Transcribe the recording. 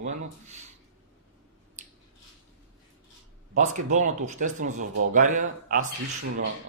Баскетболната общественост в България, аз лично